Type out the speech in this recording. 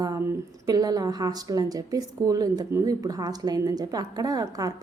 పిల్లల హాస్టల్ అని చెప్పి, స్కూల్ ఇంతకుముందు ఇప్పుడు హాస్టల్ అయిందని చెప్పి అక్కడ కార్.